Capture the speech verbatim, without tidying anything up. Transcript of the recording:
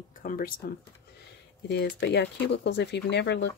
cumbersome it is. But yeah, cubicles, if you've never looked